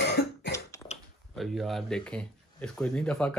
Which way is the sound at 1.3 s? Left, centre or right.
Centre.